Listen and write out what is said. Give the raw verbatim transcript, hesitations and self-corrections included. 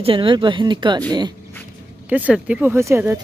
जानवर बाहर निकालने हैं कि सर्दी बहुत ज़्यादा थी।